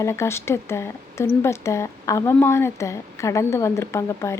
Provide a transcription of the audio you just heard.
பல கஷ்டத்தை, துன்பத்தை, அவமானத்தை கடந்து வந்திருப்பாங்க பாரு.